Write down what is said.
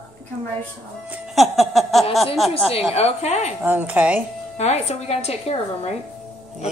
Commercial. That's interesting. Okay. Okay. All right, so we got to take care of them, right?